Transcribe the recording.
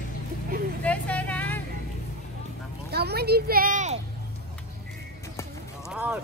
Con mới đi về.